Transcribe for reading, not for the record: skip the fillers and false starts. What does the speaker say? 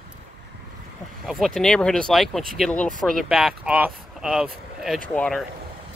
Of what the neighborhood is like once you get a little further back off of Edgewater.